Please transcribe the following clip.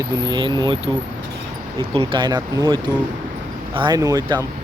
দুনিয়া ন অইতো, এই কুল কায়নাত ন অইতো, আঁই ন অইতাম।